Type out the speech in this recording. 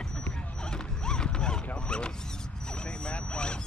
Calculus. This ain't math class.